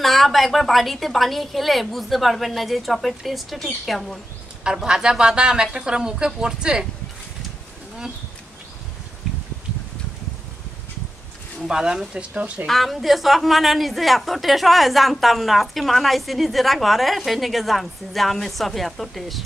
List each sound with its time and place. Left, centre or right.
0.0 s a woman's voice: centre
4.6 s speech: centre
11.6 s speech: centre
12.4 s speech: right
12.6 s a woman's voice: centre